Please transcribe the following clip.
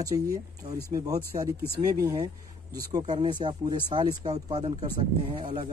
चाहिए। और इसमें बहुत सारी किस्में भी हैं जिसको करने से आप पूरे साल इसका उत्पादन कर सकते हैं। अलग।